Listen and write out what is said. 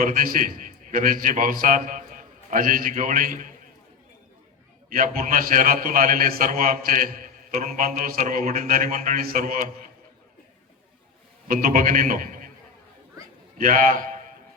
परदेशी, गणेशजी भावसार, अजयजी गवळी, या पूर्ण शहरातून आलेले सर्व आमचे तरुण बांधव, सर्व वडीलधारी मंडळी, सर्व बंधू भगिनींनो, या.